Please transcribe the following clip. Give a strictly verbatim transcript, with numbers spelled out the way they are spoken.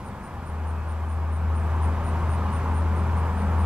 (no speech)